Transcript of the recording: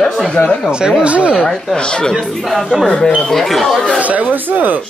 There she go. They go. Say what's up. Right there. Come here, bad boy. Say what's up.